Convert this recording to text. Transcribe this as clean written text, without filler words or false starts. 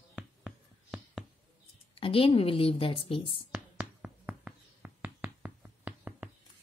Again we will leave that space.